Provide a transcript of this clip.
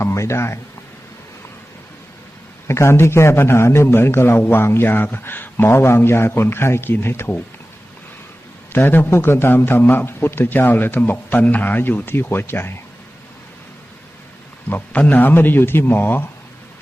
ำไม่ได้ ในการที่แก้ปัญหานี่เหมือนกับเราวางยา หมอวางยาคนไข้กินให้ถูก แต่ถ้าพูดกันตามธรรมะพุทธเจ้าเลยท่านบอกปัญหาอยู่ที่หัวใจ บอกปัญหาไม่ได้อยู่ที่หมอ